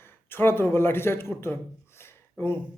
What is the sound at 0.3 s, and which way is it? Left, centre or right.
A man's voice, left.